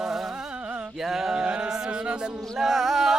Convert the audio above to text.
ইয়া রাসূলুল্লাহ।